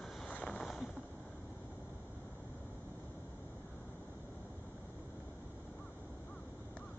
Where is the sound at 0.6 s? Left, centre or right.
Centre.